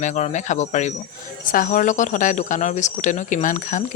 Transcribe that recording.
গৰমে খাব পাৰিব। চাহৰ লগত সদায় দোকানৰ বিস্কুটেনো কিমান খাম?